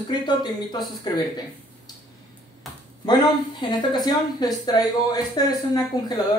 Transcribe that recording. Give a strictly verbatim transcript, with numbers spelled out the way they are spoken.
Suscrito, te invito a suscribirte. Bueno, en esta ocasión les traigo, esta es una congeladora.